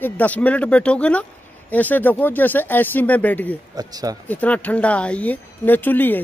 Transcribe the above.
एक 10 मिनट बैठोगे ना, ऐसे देखो जैसे ऐसी में बैठ गए। अच्छा। इतना ठंडा है, ये नेचुरली है।